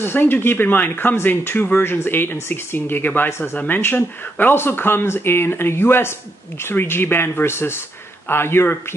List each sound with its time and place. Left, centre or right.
0.0 s speech: left